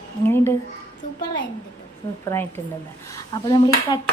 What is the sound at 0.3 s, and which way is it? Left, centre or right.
Speech, centre.